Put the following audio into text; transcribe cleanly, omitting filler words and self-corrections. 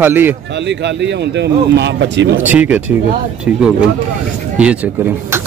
खाली है? खाली खाली है, हूँ तो माँ बच्ची। ठीक है, ठीक है, ठीक हो गया। ये चेक करें।